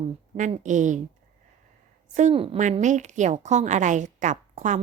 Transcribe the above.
นั่นเอง ซึ่งมันไม่เกี่ยวข้องอะไรกับความ